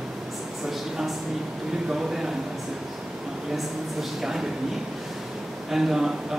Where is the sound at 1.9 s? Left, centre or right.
Centre.